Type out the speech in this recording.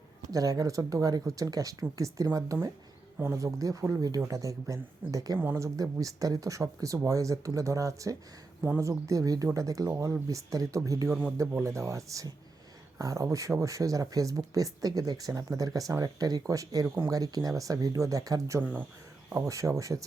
যারা 11-14 গাড়ি খুঁজছেন ক্যাশ কিস্তির মাধ্যমে, মনোযোগ দিয়ে ফুল ভিডিওটা দেখবেন। দেখে মনোযোগ দিয়ে বিস্তারিত সব কিছু ভয়েসে তুলে ধরা আছে। মনোযোগ দিয়ে ভিডিওটা দেখলে অল বিস্তারিত ভিডিওর মধ্যে বলে দেওয়া আছে। আর অবশ্যই অবশ্যই যারা ফেসবুক পেজ থেকে দেখছেন, আপনাদের কাছে আমার একটা রিকোয়েস্ট, এরকম গাড়ি কিনা বেচা ভিডিও দেখার জন্য অবশ্যই অবশ্যই।